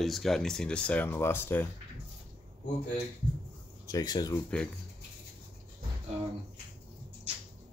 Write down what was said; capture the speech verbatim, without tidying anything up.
He's got anything to say on the last day? Woo pig. Jake says woo pig. Um.